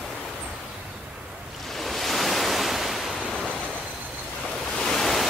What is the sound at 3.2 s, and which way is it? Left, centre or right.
Waves, centre.